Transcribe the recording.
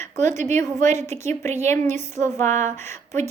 Коли тобі говорять такі приємні слова,